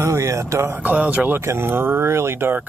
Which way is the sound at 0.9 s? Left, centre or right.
Right.